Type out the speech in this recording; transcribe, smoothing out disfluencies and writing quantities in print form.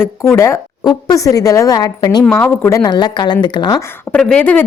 கூட உப்பு சிறிதளவு ஆட் பண்ணி மாவு கூட நல்லா கலந்துக்கலாம். அப்புறம் வெது.